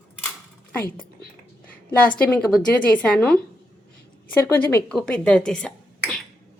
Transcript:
అయితే last time ఇంకా బుజ్జిగా చేశాను, ఈసారి కొంచెం ఎక్కువ పెద్దగా చేసా.